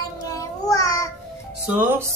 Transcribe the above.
So.